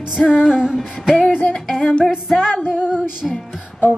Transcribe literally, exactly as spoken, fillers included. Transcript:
Tongue, there's an amber solution. Oh.